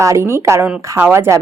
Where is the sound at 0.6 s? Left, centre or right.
Centre.